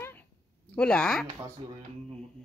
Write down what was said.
Wala? Siguro yun.